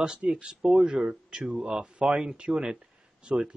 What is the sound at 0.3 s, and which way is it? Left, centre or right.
Speech, right.